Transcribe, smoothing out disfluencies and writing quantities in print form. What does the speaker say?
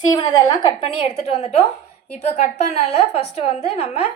சீவனதெல்லாம் cut பண்ணி எடுத்துகிட்டு வந்துட்டோம். இப்போ கட் பண்ணால ஃபஸ்ட்டு வந்து நம்ம